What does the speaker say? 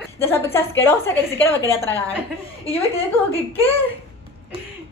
De esa pizza asquerosa que ni siquiera me quería tragar. Y yo me quedé como que, ¿qué?